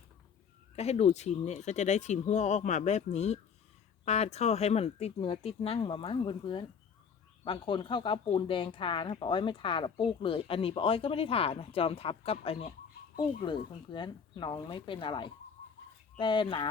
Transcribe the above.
ก็ให้ดูชิ้นเนี่ยก็จะได้ชิ้นหัวออกมาแบบนี้ ปาดเข้าให้มันติดเนื้อติดนั่งมามั้งเพื่อนๆ บางคนเข้าก็เอาปูนแดงทานะป้าอ้อยไม่ทาหรอกปลูกเลย อันนี้ป้าอ้อยก็ไม่ได้ทานะจอมทับกับไอเนี้ยปลูกเลยเพื่อนๆน้องไม่เป็นอะไร แต่หนา